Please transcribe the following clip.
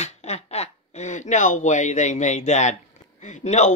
No way they made that. No.